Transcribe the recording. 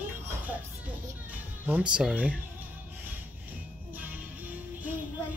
Hurts me. I'm sorry.